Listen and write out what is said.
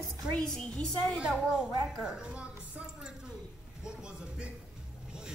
It's crazy. He set the world record. No longer suffering through what was a big.